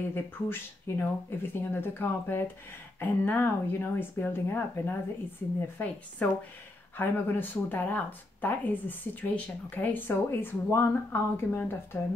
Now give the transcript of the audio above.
They push, you know, everything under the carpet, and now, you know, it's building up and now it's in their face. So how am I going to sort that out? That is the situation, okay? So it's one argument after